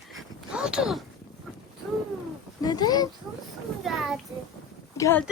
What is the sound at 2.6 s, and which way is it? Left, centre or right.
Speech, centre.